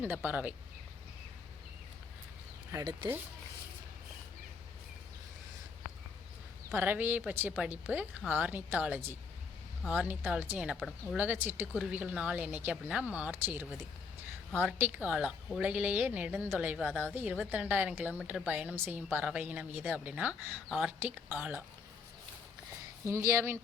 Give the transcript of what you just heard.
இந்த பறவை. அடுத்து பறவையை பற்றிய படிப்பு ஆர்னித்தாலஜி எனப்படும். உலக சிட்டுக்குருவிகள் நாள் என்னைக்கு அப்படின்னா மார்ச் 20. ஆர்டிக் ஆலா உலகிலேயே நெடுந்தொலைவு, அதாவது 22,000 கிலோமீட்டர் பயணம் செய்யும் பறவை இனம் எது அப்படின்னா ஆர்டிக் ஆலா. இந்தியாவின்